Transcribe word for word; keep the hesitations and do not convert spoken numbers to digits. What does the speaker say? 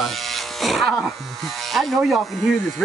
Ah, I know y'all can hear this.